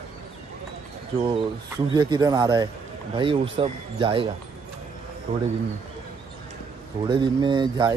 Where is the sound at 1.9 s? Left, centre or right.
Centre.